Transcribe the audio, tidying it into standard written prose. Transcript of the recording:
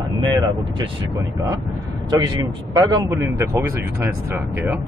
많네라고 느껴지실 거니까. 저기 지금 빨간불 있는데 거기서 유턴해서 들어갈게요.